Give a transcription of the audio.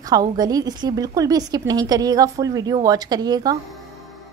खाऊ गली, इसलिए बिल्कुल भी स्किप नहीं करिएगा, full video watch करिएगा।